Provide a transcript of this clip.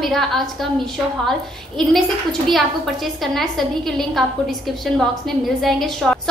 मेरा आज का मीशो हॉल। इनमें से कुछ भी आपको परचेस करना है, सभी के लिंक आपको डिस्क्रिप्शन बॉक्स में मिल जाएंगे।